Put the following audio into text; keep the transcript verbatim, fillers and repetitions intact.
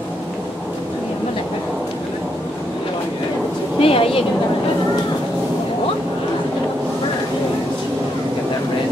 没有一个。